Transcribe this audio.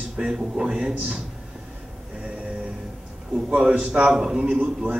Penco Corrientes, com o qual eu estava um minuto antes.